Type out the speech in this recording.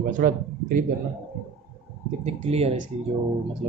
थोड़ा करीब करना, कितनी क्लियर है इसकी जो मतलब।